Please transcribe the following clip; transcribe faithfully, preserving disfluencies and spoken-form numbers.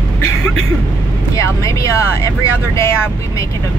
Yeah, maybe uh, every other day I'll be making a